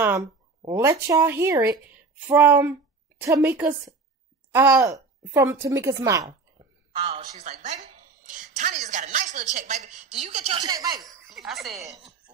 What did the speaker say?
Let y'all hear it from Tamika's mouth. Oh, she's like, baby, Tiny just got a nice little check, baby. Do you get your check, baby? I said,